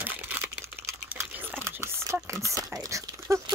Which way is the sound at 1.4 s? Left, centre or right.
Right.